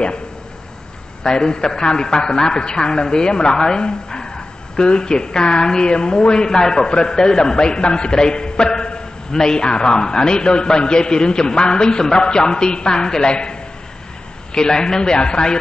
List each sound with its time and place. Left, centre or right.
1.2 s a man's voice: left